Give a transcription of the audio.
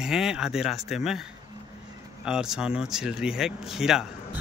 हैं आधे रास्ते में और सोनू छिल रही है खीरा।